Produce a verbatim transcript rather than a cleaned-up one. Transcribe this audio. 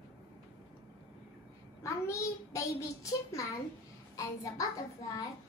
Bunny, Baby Chipmunk, and the Butterfly.